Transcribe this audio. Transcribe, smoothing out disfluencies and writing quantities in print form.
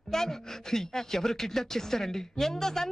ఎవరు కిడ్నాప్ చేస్తారండి? എന്ത്?